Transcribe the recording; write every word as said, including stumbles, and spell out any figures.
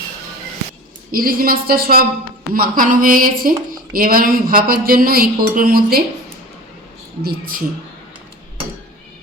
ইলিশ মাছটা সব মাখানো হয়ে গেছে। এবার আমি ভাপার জন্য এই কৌটোর মধ্যে দিচ্ছি।